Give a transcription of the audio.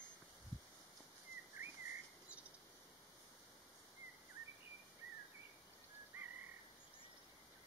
(no speech)